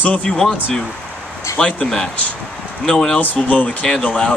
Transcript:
So if you want to, light the match. No one else will blow the candle out.